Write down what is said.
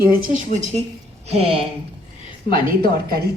কিনেছিস বুঝি? হ্যাঁ, মানে দরকারি।